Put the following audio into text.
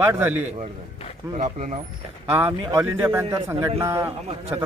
वाढ झाली आहे. वाढ झाली. तर आपलं नाव? हा, मी all India panther संघटना.